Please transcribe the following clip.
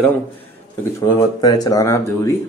रहा हूँ क्योंकि थोड़ा बहुत चलाना आप जरूरी।